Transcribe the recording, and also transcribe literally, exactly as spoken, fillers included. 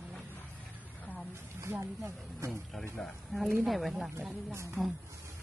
ဒါဒီဟာလေးနဲ့ပဲ อืมဒါလေးလှ ဒါလေးနဲ့ပဲလှမယ် ဒါလေးလှ ဟုတ်။